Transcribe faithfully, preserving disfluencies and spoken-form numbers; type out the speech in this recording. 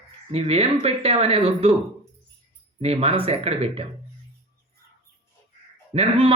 నువ్వేం పెట్టావనేది వద్దు, నీ మనసు ఎక్కడ పెట్టావు? నిర్మ.